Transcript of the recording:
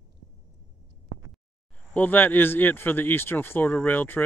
Well, that is it for the Eastern Florida Rail Trail.